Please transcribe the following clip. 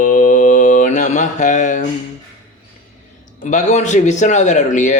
நமஹ. பகவான் ஸ்ரீ விஸ்வநாதர் அருளிய.